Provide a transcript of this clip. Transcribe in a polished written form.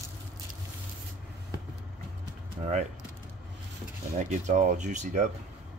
All right, and that gets all juicied up.